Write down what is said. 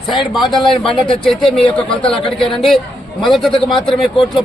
Side border line బండ touch అయితే మీ యొక్క కొలతలు అక్కడికేనండి. మొదటి మాత్రమే కోర్టులో.